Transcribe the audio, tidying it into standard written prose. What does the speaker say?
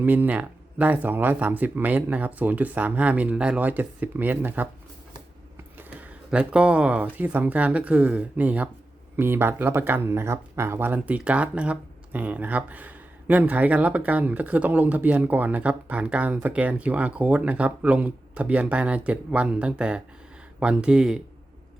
มิลเนี่ยได้ 230 เมตรนะครับ 0.35 มิลได้ 170 เมตรนะครับ และก็ที่สำคัญก็คือนี่ครับ มีบัตรรับประกันนะครับwarranty card นะครับนี่นะครับ เงื่อนไขการรับประกันก็คือต้องลงทะเบียนก่อนนะครับ ผ่านการสแกน QR code นะครับ ลงทะเบียนภายใน 7 วันตั้งแต่ วันที่